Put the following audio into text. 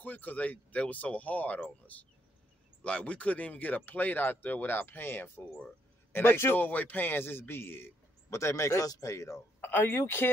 Quit because they were so hard on us. Like, we couldn't even get a plate out there without paying for it. And they throw away pans this big, but they make us pay though. Are you kidding?